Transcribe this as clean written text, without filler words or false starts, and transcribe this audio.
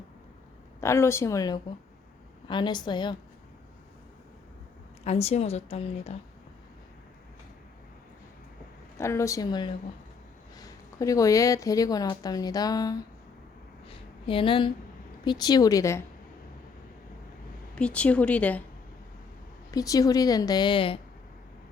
딸로 심으려고 안 했어요. 안 심어줬답니다. 딸로 심으려고. 그리고 얘 데리고 나왔답니다. 얘는 비치 후리대. 비치 후리대. 비치 후리대인데.